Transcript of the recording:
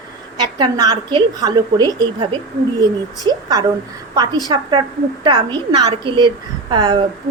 একটা নারকেল ভালো করে এইভাবে কুড়িয়ে নিচ্ছি, কারণ পাটিসাপটার পুরটা আমি নারকেলের।